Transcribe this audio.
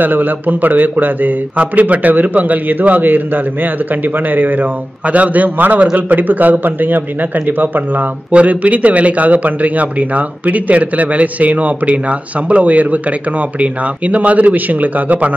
அளவுல புண்படவே கூடாது. அப்படிப்பட்ட விருப்பங்கள் எதுவாக இருந்தாலுமே அது கண்டிப்பா நிறைவேறும். அதாவது மாணவர்கள் படிப்புக்காக பண்றீங்க அப்படின்னா கண்டிப்பா பண்ணலாம். ஒரு பிடித்த வேலைக்காக பண்றீங்க அப்படின்னா, பிடித்த இடத்துல வேலை செய்யணும் அப்படின்னா, சம்பள உயர்வு கிடைக்கணும் அப்படின்னா, இந்த மாதிரி விஷயங்களுக்காக பண்ணலாம்.